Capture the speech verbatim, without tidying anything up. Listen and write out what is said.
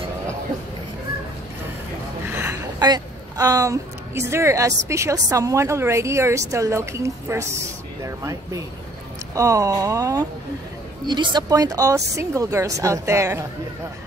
Are, um, is there a special someone already, or you still looking for? S- There might be. Oh, you disappoint all single girls out there. Yeah.